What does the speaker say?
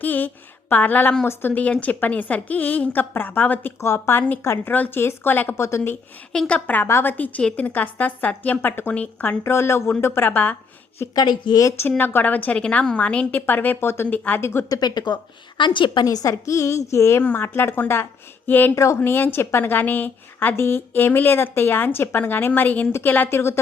పార్లలమ్మ వస్తుంది అని చెప్పనేసరికి ఇంకా ప్రభావతి కోపాన్ని కంట్రోల్ చేసుకోలేకపోతుంది. ఇంకా ప్రభావతి చేతిని కాస్త సత్యం పట్టుకుని కంట్రోల్లో ఉండు ప్రభా, ఇక్కడ ఏ చిన్న గొడవ జరిగినా మన ఇంటి పరువే పోతుంది, అది గుర్తుపెట్టుకో అని చెప్పనేసరికి ఏం మాట్లాడకుండా ఏంటి రోహిణి అని చెప్పాను కానీ అది ఏమీ లేదత్తయ్య అని చెప్పాను కానీ మరి ఎందుకు ఇలా తిరుగుతున్నావు?